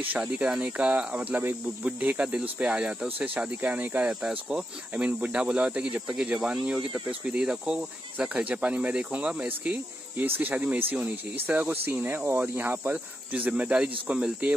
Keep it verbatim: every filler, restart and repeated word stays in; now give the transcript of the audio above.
शादी कराने का मतलब एक बुढ़े का दिल उस पर आ जाता है, उससे शादी कराने का रहता है उसको। I mean बुढ़ा बोला होता है कि जब तक ये जवान नहीं होगी तब तक इसको इधर ही रखो, इसका खर्चा पानी मैं देखूंगा, मैं इसकी ये इसकी शादी मेरे से होनी चाहिए। इस तरह का कुछ सीन है। और यहाँ पर जो जिम्मेदारी जिसको मिलती है।